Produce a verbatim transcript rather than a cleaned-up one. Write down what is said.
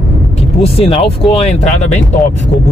Que por sinal ficou uma entrada bem top, ficou bonita.